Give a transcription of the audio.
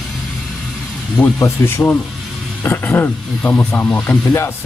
Будет посвящен тому самому компиляции.